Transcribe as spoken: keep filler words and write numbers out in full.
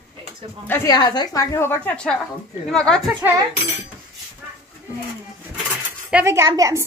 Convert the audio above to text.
Altså, jeg har altså ikke smagt. Jeg håber ikke, jeg er tør. Vi må godt tage kage. Jeg vil gerne bede om.